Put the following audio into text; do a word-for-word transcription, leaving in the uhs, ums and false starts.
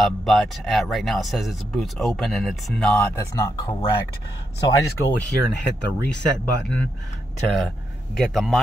Uh, but at right now it says it's boots open and it's not. That's not correct. So I just go here and hit the reset button to get the